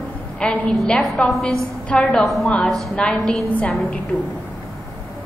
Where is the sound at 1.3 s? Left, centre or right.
Centre.